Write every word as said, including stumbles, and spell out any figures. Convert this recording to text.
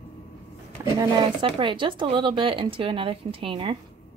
I'm gonna separate just a little bit into another container.